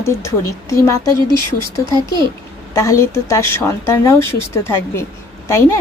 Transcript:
আমাদের ধরিত্রী মাতা যদি সুস্থ থাকে তাহলে তো তার সন্তানরাও সুস্থ থাকবে, তাই না?